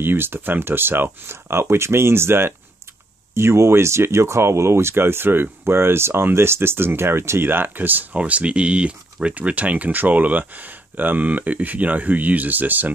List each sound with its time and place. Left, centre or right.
0.0 s speech: right